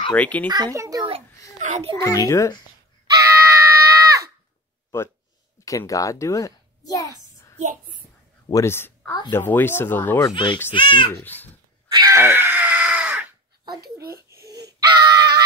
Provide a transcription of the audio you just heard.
Break anything? I can do it. I can do it. Can you do it? But can God do it? Yes. Yes. What is the voice of the Lord breaks the cedars? I'll do this.